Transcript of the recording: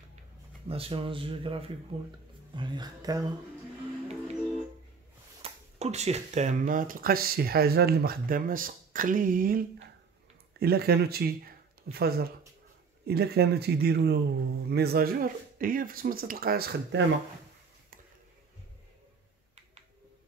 National Geographic World يعني خدامه، كلشي خدام، ما تلقاش شي حاجة اللي ما خداماش. قليل الا كانوا تي الفجر، الا كانوا تيديروا mise à jour، هي فاش ما تلقاهاش خدامه.